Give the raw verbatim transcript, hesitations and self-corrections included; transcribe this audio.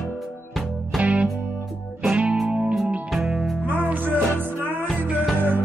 Może znajdę.